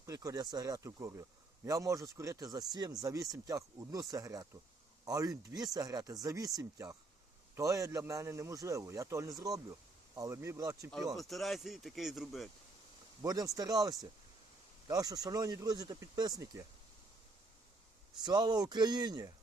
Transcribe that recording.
Наприклад, я сигарету курю. Я можу скурити за 7, за 8 тяг одну сигарету, а він дві сигарети за 8 тяг. То є для мене неможливо, я того не зроблю. Але мій брат Але чемпіон. Постарайся і таке зробити. Будемо старатися. Так що, шановні друзі та підписники, слава Україні!